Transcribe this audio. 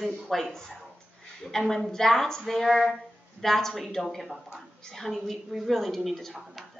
Quite settled. Yep. And when that's there, that's what you don't give up on. You say, honey, we really do need to talk about this.